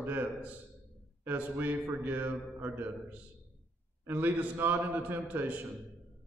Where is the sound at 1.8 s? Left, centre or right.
Right.